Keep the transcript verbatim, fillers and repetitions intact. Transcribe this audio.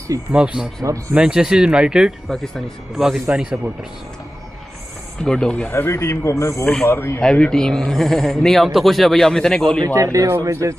मप्स Manchester United Pakistani Pakistani supporters, good हो गया। Heavy team को हमने गोल मार दी है। हैवी टीम नहीं, हम तो खुश है भैया, हम इतने गोल ही मार रहे हैं।